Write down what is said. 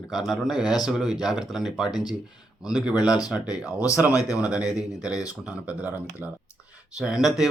కారణాలు ఉన్నాయి. వేసవిలో ఈ జాగ్రత్తలన్నీ పాటించి ముందుకు వెళ్ళాల్సినట్టు అవసరం అయితే ఉన్నదనేది నేను తెలియజేసుకుంటున్నాను పెద్దలారా, మిత్రులారా. సో ఎండ తీవ్రత.